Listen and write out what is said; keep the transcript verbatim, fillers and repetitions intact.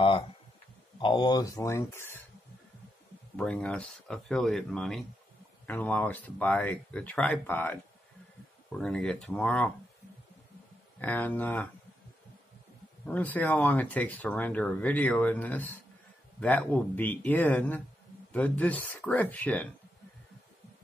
Uh, all those links bring us affiliate money and allow us to buy the tripod we're gonna get tomorrow. And uh, we're gonna see how long it takes to render a video in this. That will be in the description.